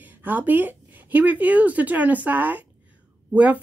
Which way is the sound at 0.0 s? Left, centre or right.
Right.